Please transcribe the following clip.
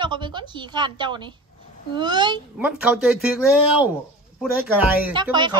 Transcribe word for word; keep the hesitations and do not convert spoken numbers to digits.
จ้าก็เป็นคนขี้คร้านเจ้านี่เฮ้ย มันเข้าใจถึกแล้ว ผู้ใดก็ได้ จักไป จะมันเข้า